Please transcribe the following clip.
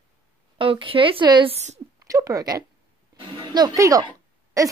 Okay, so it's Chopper again. No, Figo. It's